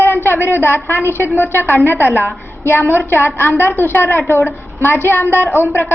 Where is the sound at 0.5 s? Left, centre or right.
Left.